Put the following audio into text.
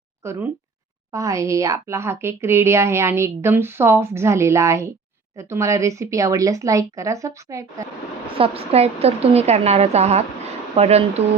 करून पहा, हे आपला हा केक रेडी आहे आणि एकदम सॉफ्ट झालेला आहे. तर तुम्हाला रेसिपी आवडल्यास लाईक करा, सबस्क्राईब करा. सबस्क्राईब तर तुम्ही करणारच आहात, परंतु.